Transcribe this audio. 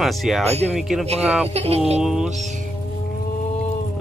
Masih aja mikirin penghapus.